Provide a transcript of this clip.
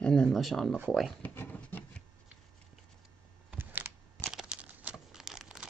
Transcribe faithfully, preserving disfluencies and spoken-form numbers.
And then LeSean McCoy.